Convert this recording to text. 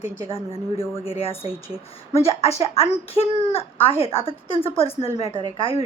त्यांचे घाणघाण व्हिडिओ वगैरे असायचे. म्हणजे असे आणखीन आहेत. आता ते त्यांचं पर्सनल मॅटर आहे, काय.